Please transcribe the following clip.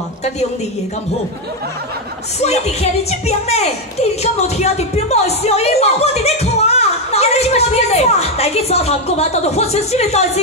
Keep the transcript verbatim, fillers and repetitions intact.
佮两字的敢好？我一直徛伫这边呢，你敢无听到兵马的声音吗？我伫咧看，那你这摆是变咧？来去查探，看觅到底发生啥物代志。